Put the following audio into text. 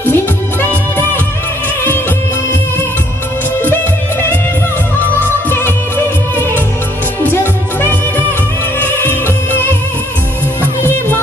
मिलते रहेंगे, दिल में वफा के दिए जलते रहेंगे। ये।